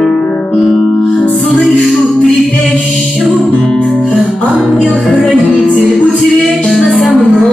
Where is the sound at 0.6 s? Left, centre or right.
Centre.